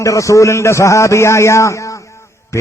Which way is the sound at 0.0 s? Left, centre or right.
Left.